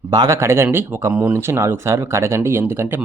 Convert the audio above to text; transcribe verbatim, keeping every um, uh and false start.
బాగా కడగండి, ఒక మూడు నుంచి నాలుగు సార్లు కడగండి. ఎందుకంటే.